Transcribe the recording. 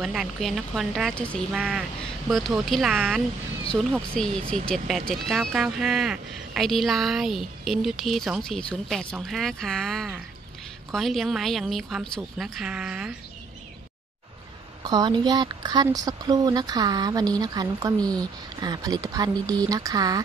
วนด่านเกวียนนครราชสีมา เบอร์โทรที่ร้าน 0644787995 ID Line NUT 240825 ค่ะ ขอให้เลี้ยงไม้อย่างมีความสุขนะคะ ขออนุญาตขั้นสักครู่นะคะ วันนี้นะคะนุกก็มีผลิตภัณฑ์ดีๆนะคะ